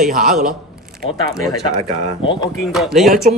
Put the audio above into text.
地下嘅咯。我答你係得。我拆一格啊！我見過。你要喺中。